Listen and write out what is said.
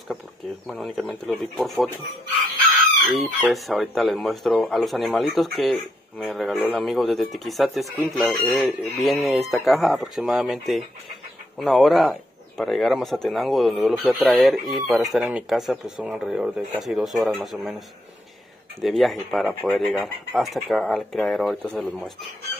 Porque bueno, únicamente los vi por foto. Y pues ahorita les muestro a los animalitos que me regaló el amigo desde Tiquisate, Escuintla. Viene esta caja aproximadamente una hora para llegar a Mazatenango, donde yo los fui a traer, y para estar en mi casa pues son alrededor de casi 2 horas más o menos de viaje para poder llegar hasta acá al criadero. Ahorita se los muestro.